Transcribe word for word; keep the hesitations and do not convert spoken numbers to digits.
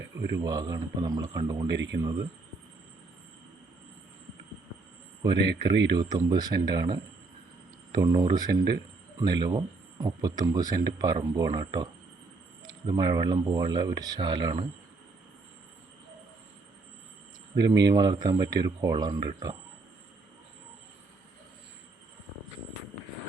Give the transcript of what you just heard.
ഒരു ഭാഗമാണ് ഇപ്പോൾ നമ്മൾ കണ്ടുകൊണ്ടിരിക്കുന്നത്. ഒരേക്കർ ഇരുപത്തൊമ്പത് സെൻറ്റാണ്. തൊണ്ണൂറ് സെൻറ്റ് നിലവും മുപ്പത്തൊമ്പത് സെൻറ്റ് പറമ്പുമാണ് കേട്ടോ. ഇത് മഴവെള്ളം പോകാനുള്ള ഒരു ശാലാണ്. ഇതിൽ മീൻ വളർത്താൻ പറ്റിയൊരു കുളമുണ്ട് കേട്ടോ.